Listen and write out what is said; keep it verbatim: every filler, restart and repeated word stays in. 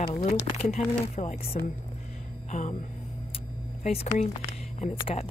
Got a little container for like some um, face cream, and it's got